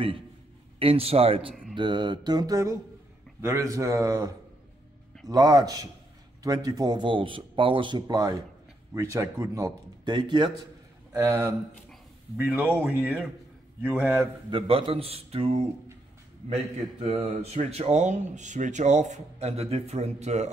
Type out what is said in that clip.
Inside the turntable there is a large 24 volts power supply, which I could not take yet, and below here you have the buttons to make it switch on, switch off, and the different